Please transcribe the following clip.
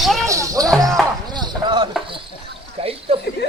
ஒரு ஆளா? கைத்த.